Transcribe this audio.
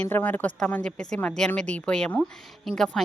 సాయంత్రం వరకు వస్తామని చెప్పేసి మధ్యాహ్నమే దిగిపోయాము. ఇంకా.